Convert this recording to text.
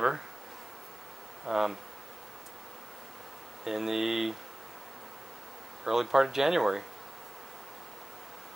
In the early part of January.